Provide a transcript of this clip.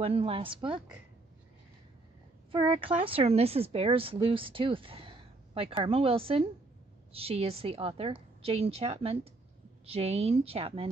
One last book for our classroom. This is Bear's Loose Tooth by Karma Wilson. She is the author. Jane Chapman.